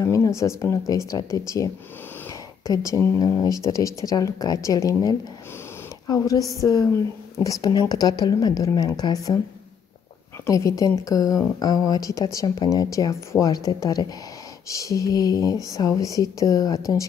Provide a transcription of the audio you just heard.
Mine o să spună că e strategie, că gen își dorește Raluca acel inel. Au râs, vă spuneam că toată lumea dormea în casă. Evident că au agitat șampania aceea foarte tare și s-a auzit atunci.